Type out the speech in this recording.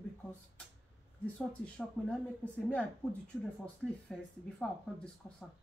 Because the something shock me, na make me say, may I put the children for sleep first before I come discuss am.